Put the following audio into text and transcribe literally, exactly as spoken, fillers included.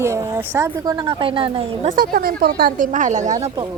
Yes, sabi ko na nga kay nanay, basta ang importante mahalaga, ano po?